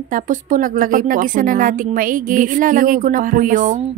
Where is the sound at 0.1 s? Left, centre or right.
Right.